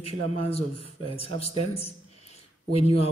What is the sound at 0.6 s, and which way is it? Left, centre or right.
A man's voice, centre.